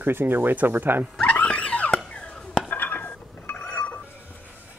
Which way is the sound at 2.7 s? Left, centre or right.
Left.